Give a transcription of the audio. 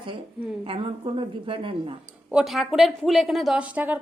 এমন কোনো ডিফারেন্ট না। ও ঠাকুরের ফুল এখানে 10 টাকার।